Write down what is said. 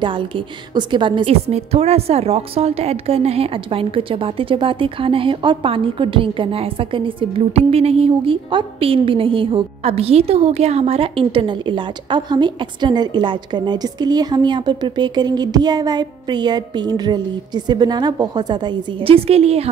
डाल के। उसके बाद में इसमें थोड़ा सा rock salt add करना है, अजवाइन को चबाते चबाते खाना है और पानी को ड्रिंक करना है। ऐसा करने से ब्लोटिंग भी नहीं होगी और पेन भी नहीं होगी। अब ये तो हो गया हमारा इंटरनल इलाज। अब हमें एक्सटर्नल इलाज करना है, जिसके लिए हम यहाँ पर प्रिपेयर करेंगे DIY period pain relief, जिसे बनाना बहुत ज़्यादा ईजी है। जिसके लिए।